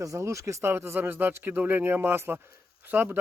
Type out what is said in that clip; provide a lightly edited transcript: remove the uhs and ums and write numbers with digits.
Заглушки ставити замість датчики давлення масла. Все буде.